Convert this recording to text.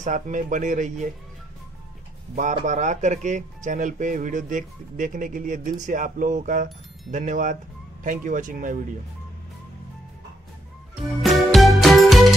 साथ में बने रहिए। बार बार आ करके चैनल पे वीडियो देखने के लिए दिल से आप लोगों का धन्यवाद। Thank you watching my video.